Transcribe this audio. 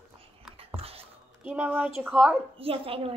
Do you memorize your card? Yes, I know.